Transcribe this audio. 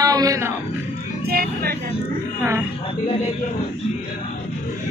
नाव में नाव। हाँ।